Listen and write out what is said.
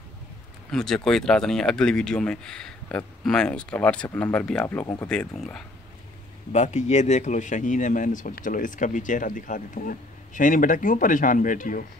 मुझे कोई इतराज़ नहीं है। अगली वीडियो में मैं उसका व्हाट्सएप नंबर भी आप लोगों को दे दूँगा। बाकी ये देख लो शाहीन है, मैंने सोचा चलो इसका भी चेहरा दिखा देता हूँ। शाहीन बेटा क्यों परेशान बैठी हो?